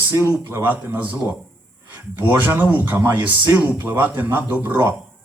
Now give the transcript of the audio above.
Силу впливати на зло. Божа наука має силу впливати на добро.